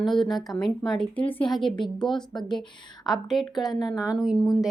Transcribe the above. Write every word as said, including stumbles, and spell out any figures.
ಅನ್ನೋದನ್ನು ಕಮೆಂಟ್ ಮಾಡಿ ತಿಳಿಸಿ. ಹಾಗೆ ಬಿಗ್ ಬಾಸ್ ಬಗ್ಗೆ ಅಪ್ಡೇಟ್ಗಳನ್ನು ನಾನು ಇನ್ನು ಮುಂದೆ.